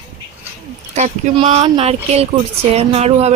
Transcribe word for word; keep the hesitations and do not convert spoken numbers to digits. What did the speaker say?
কাকিমা নারকেল কুটছে, নাড়ু হবে।